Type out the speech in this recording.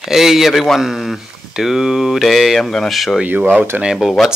Hey everyone, today I'm gonna show you how to enable